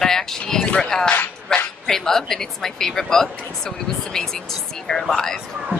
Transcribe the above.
I actually read Eat, Pray, Love, and it's my favorite book, so it was amazing to see her live.